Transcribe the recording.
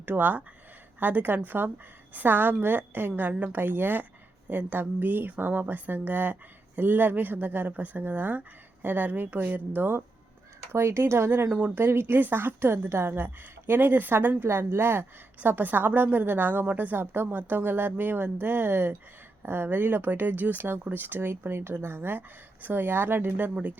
திட்டுவா, அது கன்ஃபார்ம். சாமு எங்கள் அண்ணன் பையன், என் தம்பி, மாமா பசங்க எல்லாருமே சொந்தக்கார பசங்க தான். எல்லாருமே போயிருந்தோம். போயிட்டு இதில் வந்து 2-3 பேர் வீட்டிலேயே சாப்பிட்டு வந்துட்டாங்க. ஏன்னா இது சடன் பிளான்ல. ஸோ அப்போ சாப்பிடாம இருந்த நாங்கள் மட்டும் சாப்பிட்டோம். மற்றவங்க எல்லாருமே வந்து வெளியில் போயிட்டு ஜூஸ்லாம் குடிச்சிட்டு வெயிட் பண்ணிகிட்டு இருந்தாங்க. ஸோ யாரெல்லாம் டின்னர் முடிக்கல.